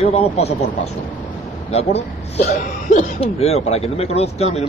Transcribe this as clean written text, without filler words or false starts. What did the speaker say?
Vamos paso por paso, ¿de acuerdo? Primero, para quien no me conozca, mi nombre